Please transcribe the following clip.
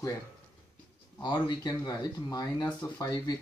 Square, or we can write minus 5x.